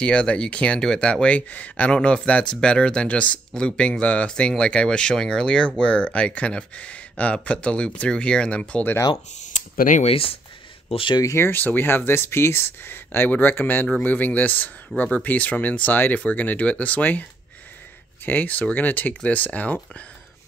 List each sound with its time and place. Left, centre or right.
0.0 s speech: centre
11.3 s speech: left
18.2 s speech: left